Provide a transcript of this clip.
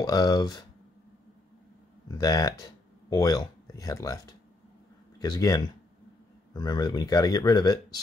Of that oil that you had left. Because again, remember that we got to get rid of it.